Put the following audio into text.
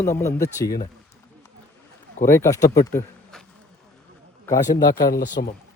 നമ്മൾ എന്താ ചെയ്യണേ? കുറേ കഷ്ടപ്പെട്ട് കാശുണ്ടാക്കാനുള്ള ശ്രമം.